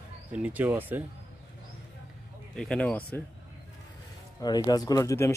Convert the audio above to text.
নিচেও আছে, এখানেও আছে। আর এই গাছগুলোর যদি আমি